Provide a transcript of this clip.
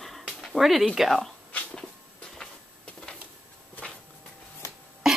Where did he go?